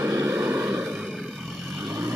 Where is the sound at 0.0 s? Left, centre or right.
Right.